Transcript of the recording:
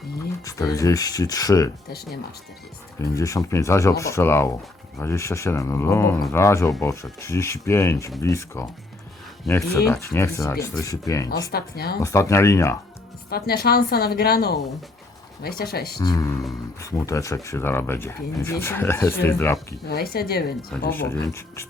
I 43. Też nie ma 40. 55. Zaś obstrzelało. 27. No, zaś oboczek. 35. Blisko. Nie chcę I dać, nie chcę dać. 45. 45. Ostatnia. Ostatnia linia. Ostatnia szansa na wygraną. 26. Smuteczek się zaraz będzie. 53. Z tej zdrapki. 29. Obok. 29.